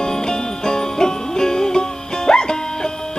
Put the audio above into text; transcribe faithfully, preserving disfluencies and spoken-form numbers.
(no speech)